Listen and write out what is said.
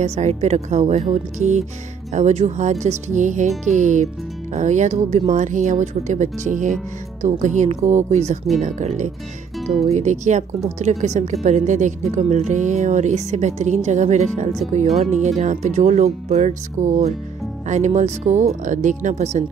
Side पे रखा हुआ है। उनकी वजूहात जस्ट ये हैं कि या तो वो बीमार हैं या वो छोटे बच्चे हैं, तो कहीं उनको कोई ज़ख्मी ना कर ले। तो ये देखिए, आपको मुख्तलिफ़ किस्म के परिंदे देखने को मिल रहे हैं और इससे बेहतरीन जगह मेरे ख़्याल से कोई और नहीं है जहाँ पे जो लोग बर्ड्स को और एनिमल्स को देखना पसंद।